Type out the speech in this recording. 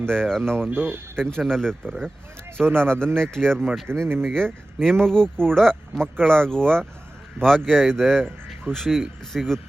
ಅನ್ನೋ ಒಂದು ಟೆನ್ಷನ್ನಲ್ಲಿರ್ತಾರೆ. ಸೊ ನಾನು ಅದನ್ನೇ ಕ್ಲಿಯರ್ ಮಾಡ್ತೀನಿ ನಿಮಗೆ. ನಿಮಗೂ ಕೂಡ ಮಕ್ಕಳಾಗುವ ಭಾಗ್ಯ ಇದೆ, ಖುಷಿ ಸಿಗುತ್ತೆ.